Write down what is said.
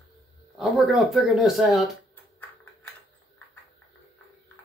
I'm working on figuring this out.